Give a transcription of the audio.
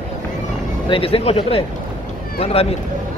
3583. Juan Ramírez.